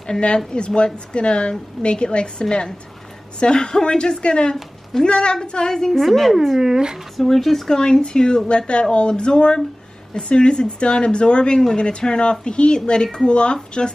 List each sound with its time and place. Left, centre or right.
0.5 s a woman's voice: left; by 6.3 s centre
6.3 s speech: centre
6.7 s speech: centre
7.2 s a woman's voice: centre; by 13.9 s left